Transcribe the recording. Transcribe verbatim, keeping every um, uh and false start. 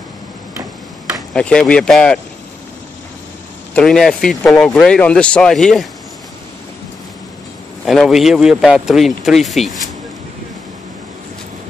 Okay, we about three and a half feet below grade on this side here. And over here we about three, three feet.